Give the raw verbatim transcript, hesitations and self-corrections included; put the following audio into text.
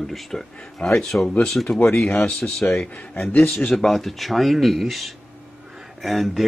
Understood. All right, so listen to what he has to say. And this is about the Chinese and their